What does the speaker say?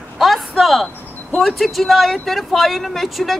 Asla politik cinayetleri faili meçhule.